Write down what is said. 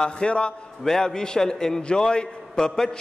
Akhirah, where we shall enjoy perpetual.